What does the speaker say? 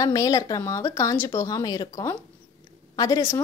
மேலே இருக்கிற மாவு காஞ்சு போகாமல் இருக்கும். அதிரசமும்.